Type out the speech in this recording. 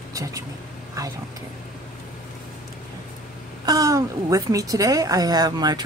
Judge me. I don't care. With me today, I have my